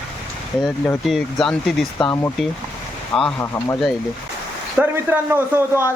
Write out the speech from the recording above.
ह्याच्यातली होती एक जाणती दिसता मोठी. हा हा हा, मजा येईल. तर मित्रांनो, असं होतो आज.